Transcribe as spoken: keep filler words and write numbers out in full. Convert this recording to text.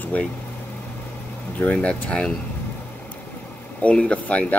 Weight during that time, only to find